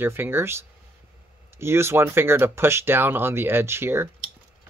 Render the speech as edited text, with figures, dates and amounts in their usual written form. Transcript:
Your fingers. Use one finger to push down on the edge here.